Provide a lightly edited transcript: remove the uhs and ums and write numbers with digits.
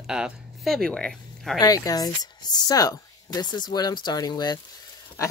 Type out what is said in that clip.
Of February. All right, guys. So this is what I'm starting with. I